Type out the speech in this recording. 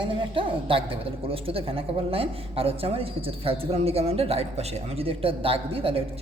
আমি একটা দাগ দেবো। তাহলে close to the vena caval line আর হচ্ছে আমার এই ফ্যালসিফর্ম লিগামেন্টের রাইট পাশে আমি যদি একটা দাগ দিই, তাহলে হচ্ছে।